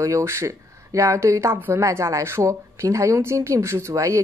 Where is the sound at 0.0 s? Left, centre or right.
Right.